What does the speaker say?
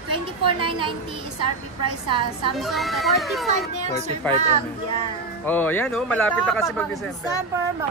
24,990 SRP price sa Samsung. 45 na yan, Sir Bob. 45 mm. Yan. Oh, yan oh, malapit na kasi mag-December. December.